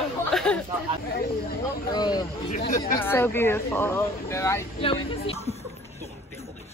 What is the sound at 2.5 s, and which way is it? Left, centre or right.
Chatter, left.